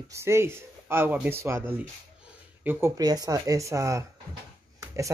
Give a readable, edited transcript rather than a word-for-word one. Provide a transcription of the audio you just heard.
Vocês, olha o abençoado ali. Eu comprei essa.